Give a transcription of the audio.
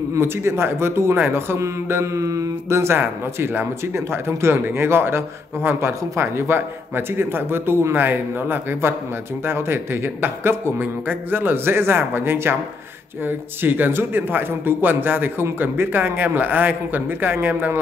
Một chiếc điện thoại Vertu này nó không đơn giản, nó chỉ là một chiếc điện thoại thông thường để nghe gọi đâu, nó hoàn toàn không phải như vậy. Mà chiếc điện thoại Vertu này nó là cái vật mà chúng ta có thể thể hiện đẳng cấp của mình một cách rất là dễ dàng và nhanh chóng. Chỉ cần rút điện thoại trong túi quần ra thì không cần biết các anh em là ai, không cần biết các anh em đang.